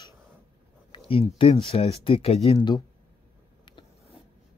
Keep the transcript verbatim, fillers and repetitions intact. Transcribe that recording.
Intensa esté cayendo.